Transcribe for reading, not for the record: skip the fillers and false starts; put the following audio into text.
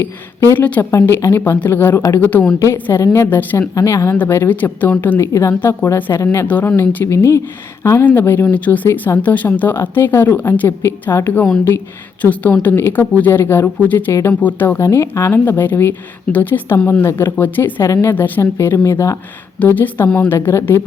పేర్లు చెప్పండి అని పంతులు గారు అడుగుతూ ఉంటే శరణ్య దర్శన్ అని ఆనందభైరవి చెప్తూ ఉంటుంది. ఇదంతా కూడా శరణ్య దూరం నుంచి విని ఆనందభైరవిని చూసి సంతోషంతో అత్తయ్య గారు అని చెప్పి చాటుగా ఉండి చూస్తూ ఉంటుంది. ఇక పూజారి గారు పూజ చేయడం పూర్తవగానే ఆనందభైరవి ధ్వజస్తంభం దగ్గరకు వచ్చి శరణ్య దర్శన్ పేరు మీద ధ్వజస్తంభం దగ్గర దీపం.